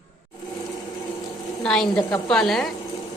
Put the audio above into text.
நான் இந்த கப்பால்